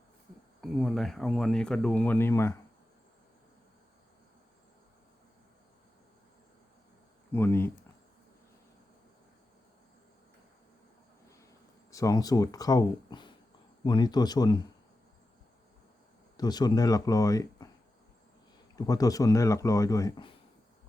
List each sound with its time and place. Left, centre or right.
0.6 s speech: centre
7.3 s speech: centre
11.9 s speech: centre
16.4 s speech: centre
18.8 s speech: centre